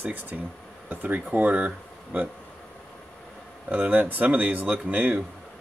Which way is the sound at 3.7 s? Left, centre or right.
Right.